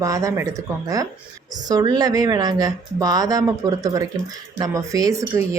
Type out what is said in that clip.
பாதாம் எடுத்துக்கோங்க. சொல்லவே வேணாங்க, பாதாமை பொறுத்த வரைக்கும் நம்ம ஃபேஸுக்கு.